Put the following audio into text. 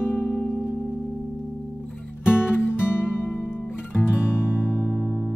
(no speech)